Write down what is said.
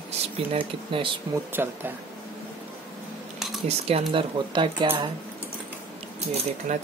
Spinner कितना smooth चलता है। इसके अंदर होता क्या है ये देखना।